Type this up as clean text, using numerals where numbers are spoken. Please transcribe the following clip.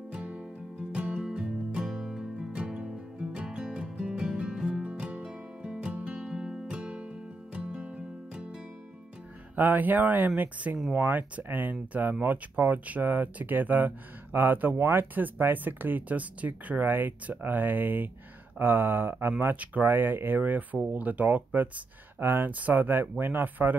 Here I am mixing white and Mod Podge together. The white is basically just to create a much grayer area for all the dark bits, and so that when I